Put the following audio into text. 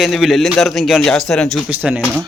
వీళ్ళు వెళ్ళిన తర్వాత ఇంకేమైనా చేస్తారని చూపిస్తాను నేను.